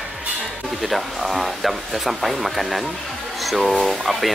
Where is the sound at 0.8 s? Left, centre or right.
Centre.